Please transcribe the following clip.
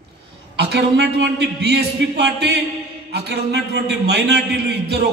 అక్కడ ఉన్నటువంటి BSP party, అక్కడ ఉన్నటువంటి మైనార్టీలు ఇద్దరు.